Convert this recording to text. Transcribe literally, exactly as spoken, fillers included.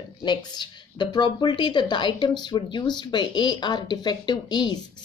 Next, the probability that the items were used by A are defective is.